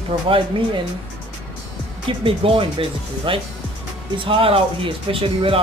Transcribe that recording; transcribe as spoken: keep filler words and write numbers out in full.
Provide me and keep me going, basically, right? It's hard out here, especially when I